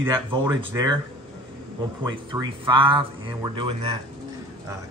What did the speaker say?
That voltage there, 1.35, and we're doing that